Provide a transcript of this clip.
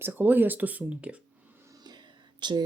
Психологія стосунків. Чи